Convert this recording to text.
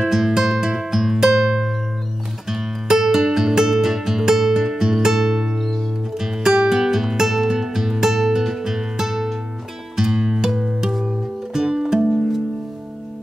(no speech)